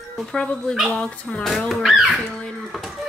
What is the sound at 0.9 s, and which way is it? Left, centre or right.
Speech, centre.